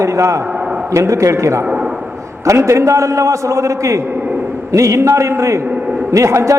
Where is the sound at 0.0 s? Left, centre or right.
Right.